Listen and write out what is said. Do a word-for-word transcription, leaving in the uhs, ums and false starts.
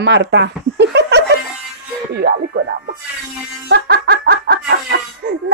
Marta. Y dale con ambas.